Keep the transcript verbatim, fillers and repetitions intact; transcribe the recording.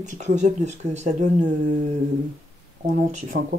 Petit close-up de ce que ça donne euh, en entier. Enfin, quoi.